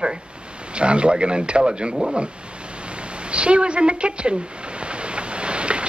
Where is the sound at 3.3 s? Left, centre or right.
Right.